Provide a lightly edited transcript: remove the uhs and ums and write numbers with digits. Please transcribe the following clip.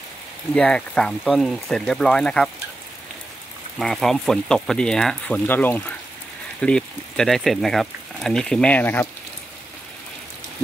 แยก3ต้นเสร็จเรียบร้อยนะครับ มาพร้อมฝนตกพอดีนะฮะฝนก็ลง รีบจะได้เสร็จนะครับอันนี้คือแม่นะครับ